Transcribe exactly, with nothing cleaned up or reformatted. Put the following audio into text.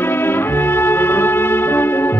(no speech)